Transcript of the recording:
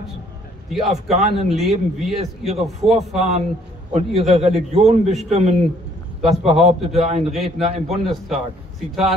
Die Afghanen leben, wie es ihre Vorfahren und ihre Religion bestimmen. Das behauptete ein Redner im Bundestag. Zitat.